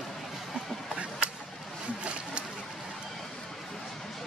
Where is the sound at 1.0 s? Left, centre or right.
Right.